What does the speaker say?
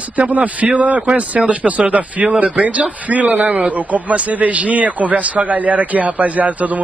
Tempo na fila, conhecendo as pessoas da fila. Depende da fila, né, meu? Eu compro uma cervejinha, converso com a galera aqui, rapaziada, todo mundo.